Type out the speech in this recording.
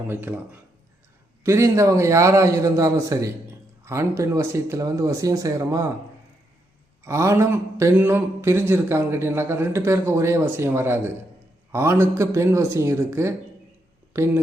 ஆரம்பிக்கலாம். பிரிந்தவங்க யாராக இருந்தாலும் சரி, ஆண் பெண் வசியத்தில் வந்து வசியம் செய்கிறோமா, ஆணும் பெண்ணும் பிரிஞ்சிருக்காங்க கேட்டீங்கன்னாக்கா ரெண்டு பேருக்கும் ஒரே வசியம் வராது. ஆணுக்கு பெண் வசியம் இருக்குது, பெண்ணுக்கு.